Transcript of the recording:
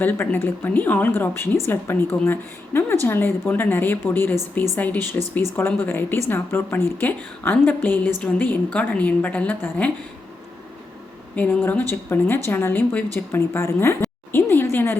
Bell பட்டனை click பண்ணி ஆல்ங்கிற ஆப்ஷனையும் select பண்ணிக்கோங்க. நம்ம சேனலில் இது போன்ற நிறைய பொடி recipes, side dish recipes, குழம்பு வெரைட்டிஸ் நான் அப்லோட் பண்ணியிருக்கேன். அந்த பிளேலிஸ்ட் வந்து என் கார்டு அண்ட் என் பட்டனில் தரேன். வேணுங்கிறவங்க செக் பண்ணுங்கள். சேனல்லையும் போய் செக் பண்ணி பாருங்கள். இந்த ஹெல்த்தியான